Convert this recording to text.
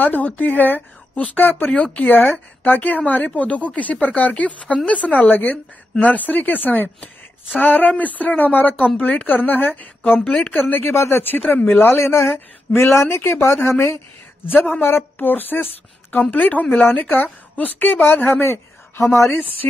होती है उसका प्रयोग किया है ताकि हमारे पौधों को किसी प्रकार की फंगस ना लगे। नर्सरी के समय सारा मिश्रण हमारा कंप्लीट करना है। कंप्लीट करने के बाद अच्छी तरह मिला लेना है। मिलाने के बाद हमें जब हमारा प्रोसेस कंप्लीट हो मिलाने का, उसके बाद हमें हमारी।